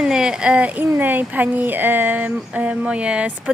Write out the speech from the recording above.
Innej pani moje.